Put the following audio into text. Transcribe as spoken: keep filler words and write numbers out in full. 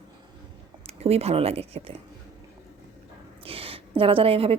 খুবই ভালো লাগে খেতে। যারা যারা এভাবে।